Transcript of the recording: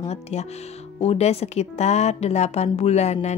Ya. Udah sekitar 8 bulanan.